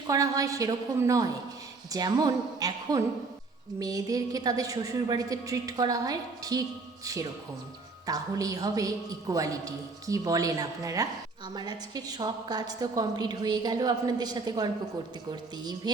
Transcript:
করা হয় সেরকম নয়, যেমন এখন মেয়েদেরকে তাদের শ্বশুরবাড়িতে ট্রিট করা হয় ঠিক সেরকম। তাহলেই হবে ইকুয়ালিটি। কি বলেন আপনারা? আমার আজকের সব কাজ তো কমপ্লিট হয়ে গেল আপনাদের সাথে গল্প করতে করতে। ইভেন।